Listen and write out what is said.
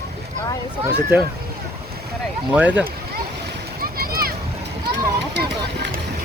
Ah, eu sou Mostra até Peraí. Moeda. Não, não.